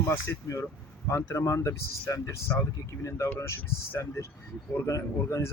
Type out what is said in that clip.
Bahsetmiyorum. Antrenman da bir sistemdir. Sağlık ekibinin davranışı bir sistemdir. Organizasyon.